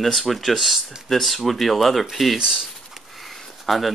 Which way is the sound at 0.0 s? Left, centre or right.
Centre.